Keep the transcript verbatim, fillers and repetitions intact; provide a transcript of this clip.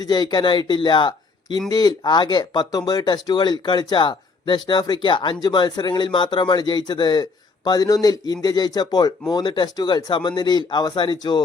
ജയിക്കാനായിട്ടില്ല. ഇന്ത്യയിൽ ആകെ പത്തൊമ്പത് ടെസ്റ്റുകളിൽ കളിച്ച ദക്ഷിണാഫ്രിക്ക അഞ്ച് മത്സരങ്ങളിൽ മാത്രമാണ് ജയിച്ചത്. പതിനൊന്നിൽ ഇന്ത്യ ജയിച്ചപ്പോൾ മൂന്ന് ടെസ്റ്റുകൾ സമനിലയിൽ അവസാനിച്ചു.